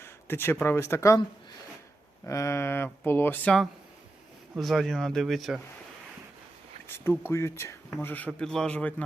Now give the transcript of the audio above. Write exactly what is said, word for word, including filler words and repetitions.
Тече правий стакан, е, полуося. Ззаді надо дивитися, підстукують, може, що підлажувати.